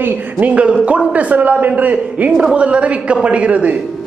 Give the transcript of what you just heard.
நீங்கள் கொண்டு செல்லலாம் என்று இன்று முதல் அறிவிக்கப்படுகிறது.